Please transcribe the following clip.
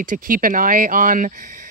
To keep an eye on.